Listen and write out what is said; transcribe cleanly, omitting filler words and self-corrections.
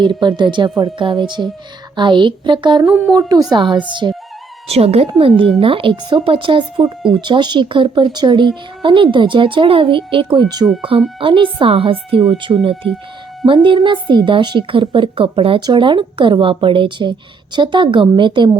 પર ધજા ફડકાવે છે. આ એક પ્રકારનું મોટું સાહસ છે. જગત મંદિરના 150 ફૂટ ઊંચા શિખર પર ચડી અને ધજા ચડાવવી એ કોઈ જોખમ અને સાહસથી ઓછું નથી. મંદિરના સીધા શિખર પર કપડાં ચડાણ કરવા પડે છે, છતાં ગમે તે.